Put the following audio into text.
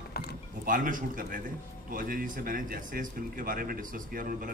भोपाल में शूट कर रहे थे, तो अजय जी से मैंने जैसे इस फिल्म के बारे में डिस्कस किया, उन्होंने बोला।